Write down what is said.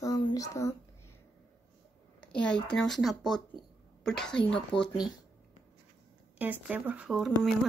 ¿Dónde está? Y ahí tenemos una Potni. ¿Por qué hay una Potni? Por favor, no me